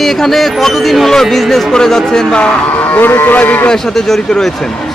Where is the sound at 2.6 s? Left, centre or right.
Left.